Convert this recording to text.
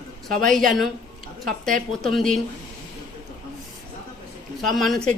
সবাই জানো সপ্তাহের প্রথম দিন সব মানুষের।